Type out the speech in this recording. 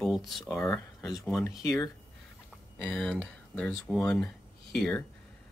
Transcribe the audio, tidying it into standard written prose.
Bolts are. There's one here and there's one here.